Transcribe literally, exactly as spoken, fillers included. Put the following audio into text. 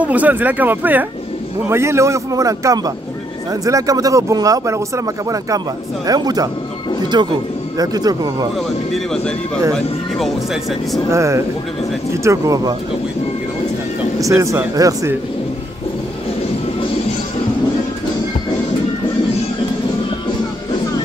Bongisa nzela Nkamba mpe mayele oyo fuma na Nkamba. Nzela Nkamba tako bonga bana kosala makambo na Nkamba. Eh mbuta. Kitoko. Ya kitoko papa. Bandele bazali bandimi bakosalisa biso. Problème ezali. Kitoko papa. C'est ça. Merci.